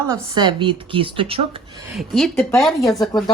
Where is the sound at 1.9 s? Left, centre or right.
Centre.